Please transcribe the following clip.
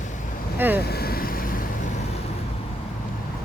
เออ